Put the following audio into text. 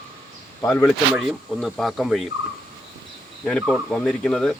പാൽവെളിച്ചം വഴിയും ഒന്ന് പാക്കം വഴിയും. ഞാനിപ്പോൾ വന്നിരിക്കുന്നത്